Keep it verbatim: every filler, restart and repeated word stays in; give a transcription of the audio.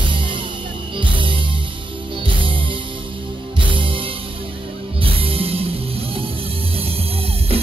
(no speech)